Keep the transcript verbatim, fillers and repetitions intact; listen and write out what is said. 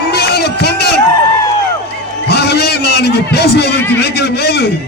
உண்மையான தொண்டன். ஆகவே நான் இங்கு பேசுவதற்கு நினைக்கிற போது.